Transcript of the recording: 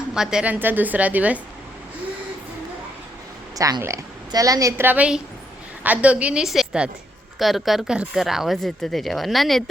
माथेरानचा दुसरा दिवस चांगला आहे. चला नेत्राबाई, आज दोघींनी असतात कर कर कर कर आवाज येतो त्याच्यावर ना नेत्र.